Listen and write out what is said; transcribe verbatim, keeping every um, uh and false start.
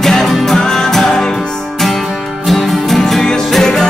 Quero mais. Um dia chega.